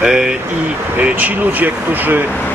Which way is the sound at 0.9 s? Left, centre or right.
Right.